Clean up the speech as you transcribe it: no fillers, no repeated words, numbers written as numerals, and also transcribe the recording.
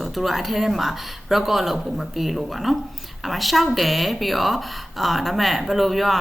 သူတို့ကအထဲထဲမှာ record လုပ်ဖို့မပေးလို့ပါနော်။အဲ့မှာလျှောက်တယ်ပြီးတော့အာဒါမဲ့ဘယ်လိုပြောရ